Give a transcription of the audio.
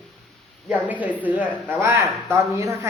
ยังไม่เคยซื้อ แต่ว่าตอนนี้ถ้าใคร